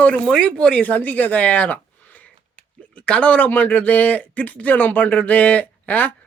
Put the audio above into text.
ஒரு மொழி போரையும் சந்திக்க தயாராம். கலவரம் பண்ணுறது, திருட்டுத்தனம் பண்ணுறது.